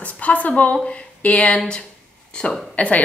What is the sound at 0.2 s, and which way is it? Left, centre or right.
A woman's voice, left.